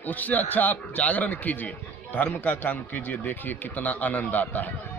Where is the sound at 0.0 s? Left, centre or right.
Left.